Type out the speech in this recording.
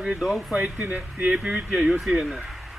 ഈ dog ഫൈറ്റിന് APVT use ചെയ്യുന്നത്.